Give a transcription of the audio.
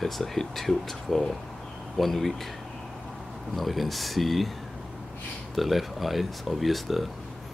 There's a head tilt for 1 week. Now you can see the left eye, it's obvious the